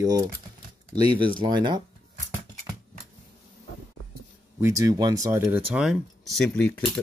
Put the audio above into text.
Your levers line up. We do one side at a time. Simply clip it.